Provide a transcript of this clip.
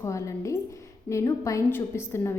నేను పైన చూపిస్తున్న.